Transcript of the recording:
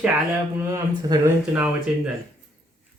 आल्यामुळं आमच्या सगळ्यांचे नावं चेंज झाले.